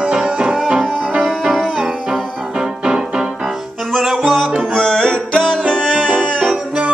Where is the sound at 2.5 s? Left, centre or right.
Right.